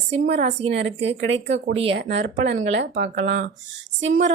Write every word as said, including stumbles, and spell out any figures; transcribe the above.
சிம்ம ராசியினருக்கு கிடைக்கக்கூடிய நற்பலன்களை பார்க்கலாம். சிம்ம.